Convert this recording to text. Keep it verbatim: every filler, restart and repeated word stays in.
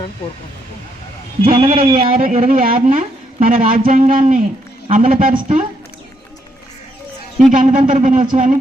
కోరుకుంటున్నాను. జనవరి ఆరు ఇరవై ఆరున మన రాజ్యాంగాన్ని అమలుపరుస్తూ ఈ గణతంత్ర దినోత్సవాన్ని.